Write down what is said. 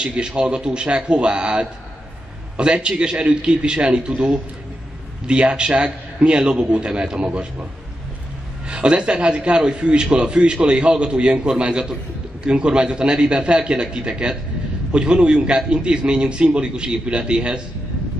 És hallgatóság hová állt, az egységes erőt képviselni tudó diákság milyen lobogót emelt a magasba. Az Eszterházy Károly Főiskola főiskolai hallgatói önkormányzata nevében felkérlek titeket, hogy vonuljunk át intézményünk szimbolikus épületéhez.